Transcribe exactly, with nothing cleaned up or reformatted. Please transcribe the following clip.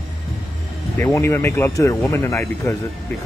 They won't even make love to their woman tonight because because.